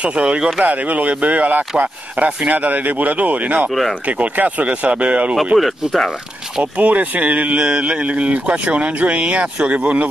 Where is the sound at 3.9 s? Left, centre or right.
Right.